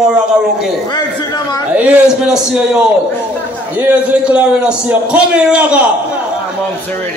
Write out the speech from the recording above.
Ragga Ruggie. Here's me to see you. Here's little Arena see you. Come in, Ragga.